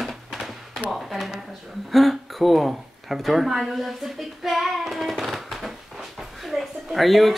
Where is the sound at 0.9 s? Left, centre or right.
Centre.